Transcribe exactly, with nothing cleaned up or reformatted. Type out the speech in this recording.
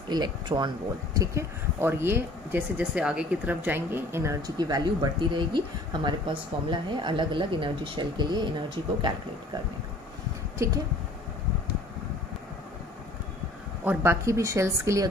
Electron volt, ठीक है। और ये जैसे जैसे आगे की तरफ जाएंगे एनर्जी की वैल्यू बढ़ती रहेगी। हमारे पास फॉर्मूला है अलग अलग एनर्जी शेल के लिए एनर्जी को कैलकुलेट करने का, ठीक है। और बाकी भी शेल्स के लिए।